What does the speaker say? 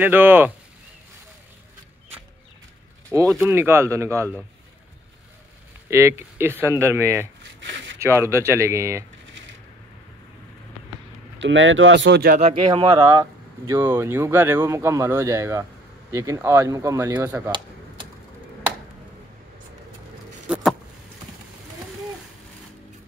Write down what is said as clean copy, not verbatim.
दो वो तुम निकाल दो, निकाल दो। एक इस अंदर में है, चार उधर चले गए हैं। तो मैंने तो आज सोचा था कि हमारा जो न्यू घर है वो मुकम्मल हो जाएगा, लेकिन आज मुकम्मल नहीं हो सका।